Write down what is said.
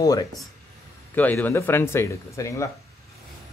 4x. ஓகேவா? இது வந்து ஃப்ரண்ட் சைடுக்கு, சரிங்களா?